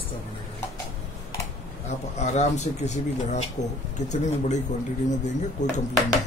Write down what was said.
आप आराम से किसी भी ग्राहक को कितनी भी बड़ी क्वांटिटी में देंगे, कोई कंप्लेन नहीं।